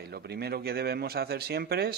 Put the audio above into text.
Lo primero que debemos hacer siempre